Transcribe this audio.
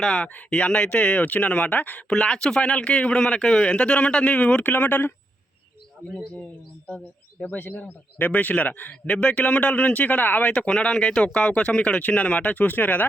ఈ అన్న అయితే వచ్చిందనమాట. ఇప్పుడు లాస్ట్ ఫైనల్కి ఇప్పుడు మనకు ఎంత దూరం ఉంటుంది మీ ఊరు కిలోమీటర్లు? ఉంటుంది 70 చిల్లర ఉంటుంది. 70 చిల్లర. 70 కిలోమీటర్ల నుంచి ఇక్కడ ఆవు అయితే కొనడానికి అయితే ఒక్క అవకాశం ఇక్కడ వచ్చిందనమాట. చూస్తున్నారు కదా.